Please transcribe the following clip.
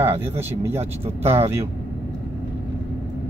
Thế ta chỉ mới ra chỉ tao ta liu.